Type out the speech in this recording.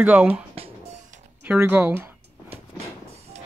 We go. Here we go.